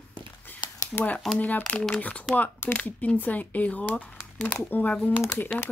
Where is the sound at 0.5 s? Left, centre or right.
Left.